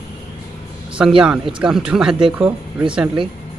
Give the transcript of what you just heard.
Sangyaan, it's come to my Dekho recently.